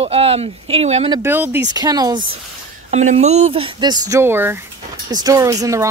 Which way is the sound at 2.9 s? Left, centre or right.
Right.